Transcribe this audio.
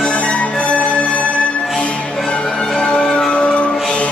(no speech)